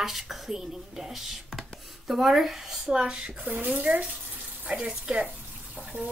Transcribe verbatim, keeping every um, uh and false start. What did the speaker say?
Cleaning dish. The water slash cleaning dish, I just get cold.